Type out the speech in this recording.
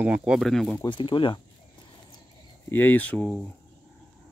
Alguma cobra, né? Alguma coisa, tem que olhar. E é isso.